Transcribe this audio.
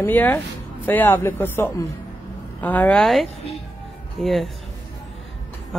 Here, so yuh have likkle something. Alright? Yes.